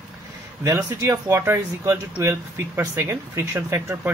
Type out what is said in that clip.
Velocity of water is equal to 12 feet per second, friction factor.